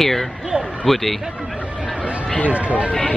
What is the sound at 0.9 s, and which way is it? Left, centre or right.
Speech, centre.